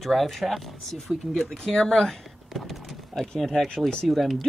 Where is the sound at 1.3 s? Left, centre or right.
Centre.